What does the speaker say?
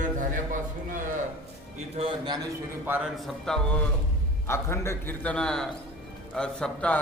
झाल्यापासून इथं ज्ञानेश्वरी पारायण सप्ताह व अखंड कीर्तन सप्ताह.